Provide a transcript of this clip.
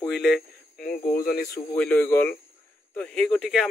পৰিলে, মোৰ গৰুজনী চুৰ কৰি লৈ গ'ল। তো সেই গতিকে।